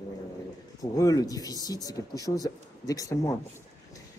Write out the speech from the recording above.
Pour eux, le déficit, c'est quelque chose d'extrêmement important.